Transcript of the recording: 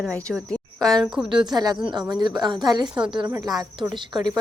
बनवायची होती, कारण खूप दिवस झाले अजून म्हणजे झालीच नव्हती. तर म्हटलं आज थोडीशी कढी.